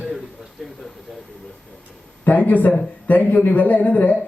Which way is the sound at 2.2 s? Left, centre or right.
Left.